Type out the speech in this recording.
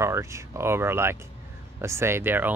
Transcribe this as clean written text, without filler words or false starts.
Charge over, like, let's say their own.